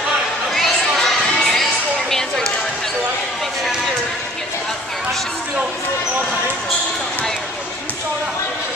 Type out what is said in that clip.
Your hands are down. So I can make sure your hands are out here. Still feel all my angles. That's how high your hands.